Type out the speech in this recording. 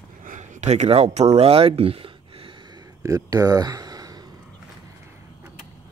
Take it out for a ride, and it